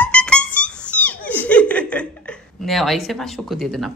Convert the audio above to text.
Não, aí você machuca o dedo na